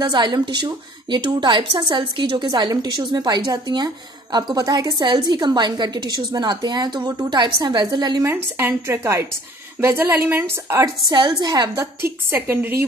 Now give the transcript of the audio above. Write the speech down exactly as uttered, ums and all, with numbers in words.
The xylem tissue. ये to types हैं sales की जो कि जाइलम टिश्यूज में पाई जाती हैं। आपको पता है कि सेल्स ही कंबाइन करके टिश्यूज बनाते हैं, तो वो टू टाइप्स हैं, vessel elements and tracheids. Vessel elements are cells have the thick secondary।